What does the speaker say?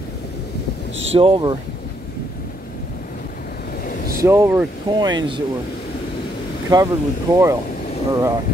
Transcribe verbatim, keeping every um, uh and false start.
Silver, silver coins that were covered with coil or uh,